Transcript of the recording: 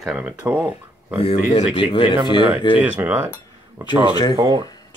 Can't even talk. Yeah, beers are kicked in, haven't they? Yeah. Cheers, me mate. We'll try this port.